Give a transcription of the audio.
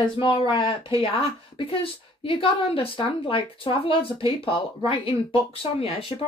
As more PR, because you got to understand, like, to have loads of people writing books on you, she